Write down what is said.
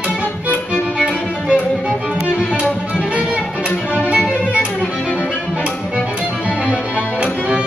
(no speech)